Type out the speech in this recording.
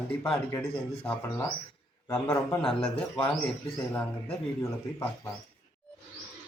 கண்டிப்பாக அடிக்கடி செஞ்சு சாப்பிட்லாம். ரொம்ப ரொம்ப நல்லது. வாங்க எப்படி செய்யலாங்கிறத வீடியோவில் போய் பார்க்கலாம்.